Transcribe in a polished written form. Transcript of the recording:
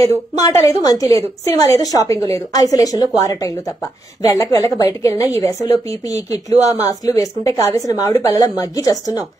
లేదు, మాట లేదు, మంచి లేదు, సినిమా లేదు, షాపింగ్ లేదు, ఐసోలేషన్ లో క్వారంటైన్లు తప్ప. వెళ్ళక వెళ్ళక బయటికి వెళ్ళినా ఈ వేసవిలో పీపీఈ కిట్లు, ఆ మాస్కులు వేసుకుంటే కావేసిన మామిడి పళ్ళ మగ్గి చేస్తున్నాం.